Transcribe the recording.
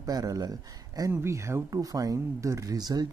Parallel, and we have to find the result.